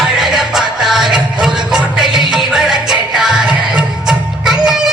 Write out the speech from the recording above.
அழக பார்த்தாக, புதுக்கோட்டையில் இவள கேட்டாக.